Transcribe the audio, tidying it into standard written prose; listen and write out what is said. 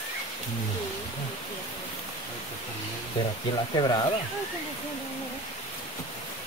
No. Pero aquí en la quebrada.